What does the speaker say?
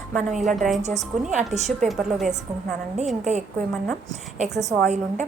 మనం ఇలా డ్రైన్ చేసుకుని ఆ టిష్యూ పేపర్లో వేసుకుంటున్నానండి. ఇంకా ఎక్కువ ఏమన్నా ఎక్సెస్ ఆయిల్ ఉంటే.